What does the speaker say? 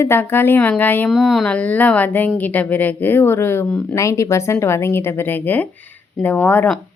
தக்காளியும் வெங்காயமும் நல்லா வதங்கிட்ட பிறகு, ஒரு 90% வதங்கிட்ட பிறகு இந்த ஓரம்.